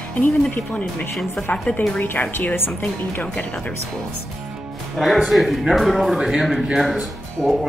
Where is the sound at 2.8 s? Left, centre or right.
Left.